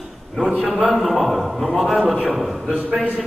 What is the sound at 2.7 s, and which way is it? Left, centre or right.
Speech, right.